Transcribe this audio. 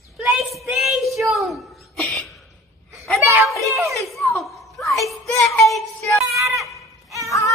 PlayStation! É Meu Deus! PlayStation! Era!